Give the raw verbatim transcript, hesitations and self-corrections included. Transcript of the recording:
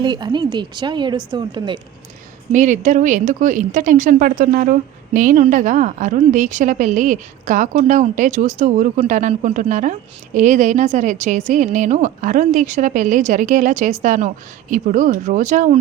అని దీక్ష ఏడుస్తూ ఉంటుంది. మీరిద్దరూ ఎందుకు ఇంత టెన్షన్ పడుతున్నారు? నేనుండగా అరుణ్ దీక్షల పెళ్ళి కాకుండా ఉంటే చూస్తూ ఊరుకుంటాననుకుంటున్నారా? ఏదైనా సరే చేసి నేను అరుణ్ దీక్షల పెళ్ళి జరిగేలా చేస్తాను. ఇప్పుడు రోజా.